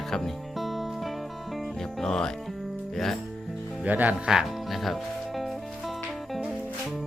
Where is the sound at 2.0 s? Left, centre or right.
Centre.